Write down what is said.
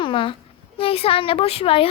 Mı? Neyse anne, boş ver.